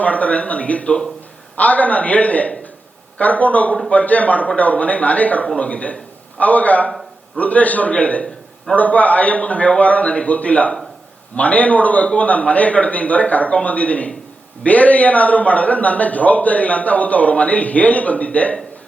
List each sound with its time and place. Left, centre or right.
0.0 s a man's voice: left